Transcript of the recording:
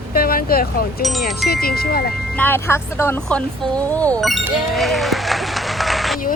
เป็นวันเกิดของจูเนียร์ชื่อจริงชื่ออะไร นายทักษดลคนฟู เย้ อายุ